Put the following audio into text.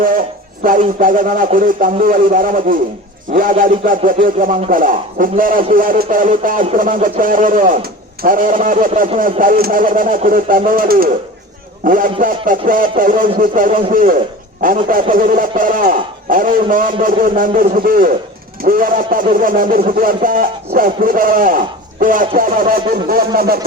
साई सागरनाना खुडे, तांदूळवाडी, बारामती या गाडीचा द्वितीय क्रमांकाला. सुंदर अशी गाडी पळाली तास क्रमांक 4 वरून. हर हर महादेव प्रश्न साई सागरनाना खुडे, तांदूळवाडी यांचा पक्ष 84 84 आणि त्याच्या जोडीला पळाला अरे मोहन बोडगे, नांदेड सिटी, जीवनाप्पा बोडगे, नांदेड सिटी यांचा शास्त्री पळाला. तो आजच्या मैदानातील 2 नंबर.